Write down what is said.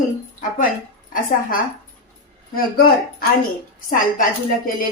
आपण असा हा गर आणि साल बाजूला केलेला.